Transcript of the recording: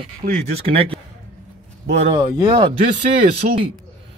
Please disconnect. But yeah, this is who.